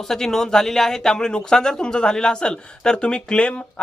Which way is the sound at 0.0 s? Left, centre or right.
Centre.